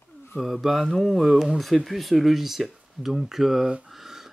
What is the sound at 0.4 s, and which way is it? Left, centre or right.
Speech, centre.